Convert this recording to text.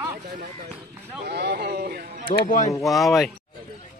2 point. वाह भाई।